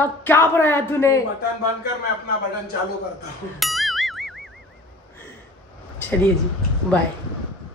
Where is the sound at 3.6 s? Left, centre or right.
Centre.